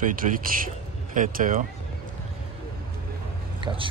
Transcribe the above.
Hidrolik PTO. Birkaç.